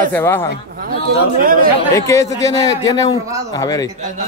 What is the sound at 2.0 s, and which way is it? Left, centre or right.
A man's voice, centre.